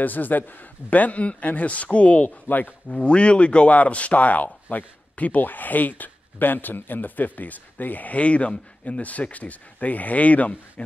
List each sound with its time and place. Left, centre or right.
0.0 s speech: left
2.9 s speech: left